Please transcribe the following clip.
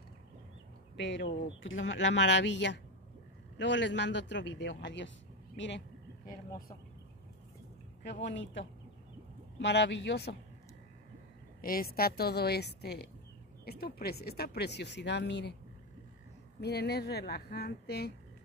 Pero pues la maravilla. Luego les mando otro video. Adiós. Miren, qué hermoso. Qué bonito. Maravilloso. Está todo esta preciosidad, miren. Miren, es relajante.